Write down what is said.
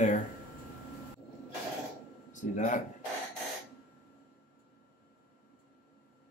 There. See that?